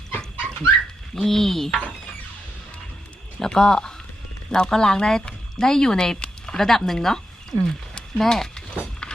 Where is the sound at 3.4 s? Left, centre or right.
Left.